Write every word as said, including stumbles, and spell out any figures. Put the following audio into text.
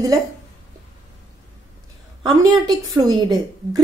இதில் amniotic fluid.